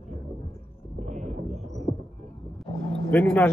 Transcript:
Wenn du nach